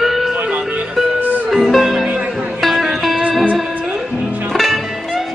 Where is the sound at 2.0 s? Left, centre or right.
Right.